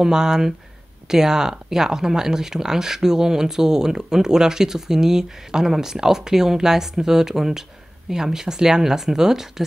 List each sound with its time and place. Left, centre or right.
0.0 s speech: centre